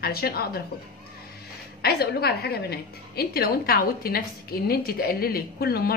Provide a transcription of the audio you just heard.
علشان أقدر اخدها. عايزه أقول لكم على حاجة يا بنات، انت لو انت عودتي نفسك ان انت تقللي كل مرة.